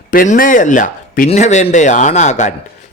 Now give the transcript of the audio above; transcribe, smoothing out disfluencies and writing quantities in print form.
പെണ്ണേയല്ല, പിന്നെ വേണ്ടേ ആണാകാൻ.